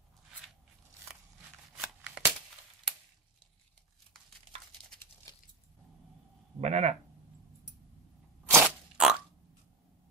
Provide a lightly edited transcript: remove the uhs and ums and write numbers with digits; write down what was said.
Banana.